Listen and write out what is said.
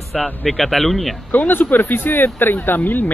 De Cataluña, con una superficie de 30.000